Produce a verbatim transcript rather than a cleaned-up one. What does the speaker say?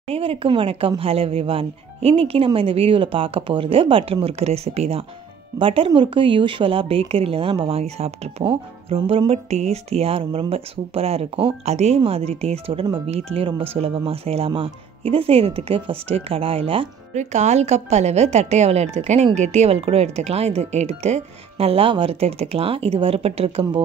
அனைவருக்கும் வணக்கம். Hello everyone. இன்றைக்கி நம்ம இந்த வீடியோவில் பார்க்க போகிறது பட்டர் முறுக்கு ரெசிபி தான். பட்டர் முறுக்கு யூஸ்வலாக பேக்கரியில் தான் நம்ம வாங்கி சாப்பிட்ருப்போம். ரொம்ப ரொம்ப டேஸ்டியாக ரொம்ப ரொம்ப சூப்பராக இருக்கும். அதே மாதிரி டேஸ்ட்டோடு நம்ம வீட்லேயும் ரொம்ப சுலபமாக செய்யலாமா? இதை செய்கிறதுக்கு ஃபஸ்ட்டு கடாயில் ஒரு கால் கப் அளவு தட்டை அவல் எடுத்துருக்கேன். நீங்கள் கெட்டி அவல் கூட எடுத்துக்கலாம். இது எடுத்து நல்லா வறுத்து எடுத்துக்கலாம். இது வறுபட்டிருக்கும் போது